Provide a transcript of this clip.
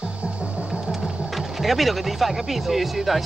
Hai capito che devi fare, capito? Sì, dai.